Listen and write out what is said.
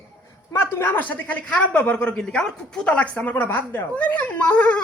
মা, তুমি আমার সাথে খালি খারাপ ব্যবহার করো কি লিগা? আমার খুব ক্ষুধা লাগছে, আমার কোনো ভাত দাও। ওরে মা।